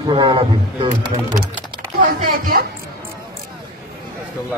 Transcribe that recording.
You all of you. Okay, thank you. হৈছে এতিয়া।